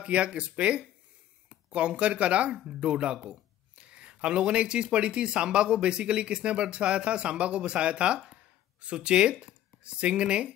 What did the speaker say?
किया किस पे? कॉन्कर करा डोडा को। हम लोगों ने एक चीज पढ़ी थी, सांबा को बेसिकली किसने बसाया था? सांबा को बसाया था सुचेत सिंह ने।